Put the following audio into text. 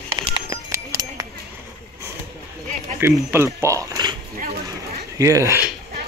Pimple park ये.